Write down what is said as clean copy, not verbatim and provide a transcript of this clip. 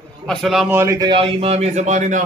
अस्सलामु अलैका या इमाम ज़मानिना।